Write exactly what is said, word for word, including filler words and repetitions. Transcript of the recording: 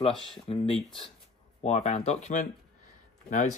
Flush and neat wire-bound document. Now, as